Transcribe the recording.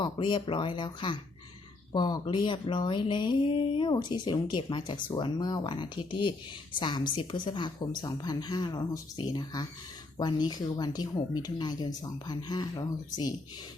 บอกเรียบร้อยแล้วค่ะ บอกเรียบร้อยแล้วที่สลุงเก็บมาจากสวนเมื่อวันอาทิตย์ที่ 30 พฤษภาคม 2564 นะคะ วันนี้คือวันที่ 6 มิถุนายน 2564